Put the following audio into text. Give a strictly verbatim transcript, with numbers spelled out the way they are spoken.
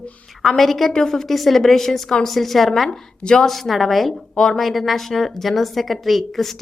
America two fifty Celebrations Council Chairman George Nadavayal, Orma international general secretary Christy.